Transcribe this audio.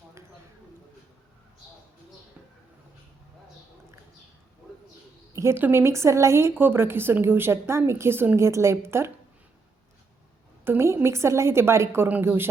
हे तुम्ही मिक्सरलाही खोबरं खिसून घेऊ शकता. मी खिसून घेतलं आहे, तर तुम्ही मिक्सरलाही ते बारीक करून घेऊ शकता.